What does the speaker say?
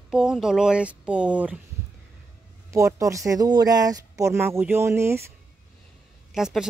Dolores por torceduras, por magullones. Las personas.